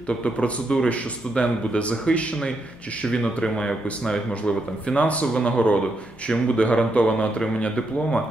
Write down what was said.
Тобто процедури, що студент буде захищений, чи що він отримає якусь навіть, можливо, там фінансову винагороду, чи йому буде гарантовано отримання диплома.